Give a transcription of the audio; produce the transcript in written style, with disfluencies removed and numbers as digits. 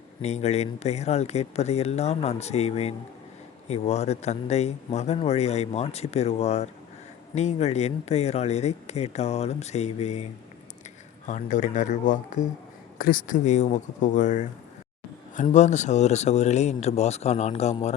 நீங்கள் என் பெயரால் கேட்பதையெல்லாம் நான் செய்வேன். இவ்வாறு தந்தை மகன் வழியாய் மாட்சி பெறுவார். நீங்கள் என் பெயரால் எதை கேட்டாலும் செய்வேன். ஆண்டவரின் அருள்வாக்கு. கிறிஸ்துவே உமக்கு புகழ். அன்பார்ந்த சகோதர சகோதரிகளே, இன்று பாஸ்கா 4ஆம் வாரம்.